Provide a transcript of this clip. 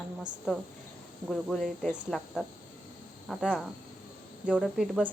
मस्त गुलगुले टेस्ट लागतात. आता जेवढं पीठ बसेल.